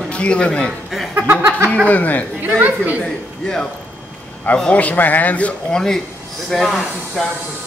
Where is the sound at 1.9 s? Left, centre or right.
Left.